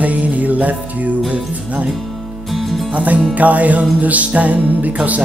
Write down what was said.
Pain he left you with tonight. I think I understand because.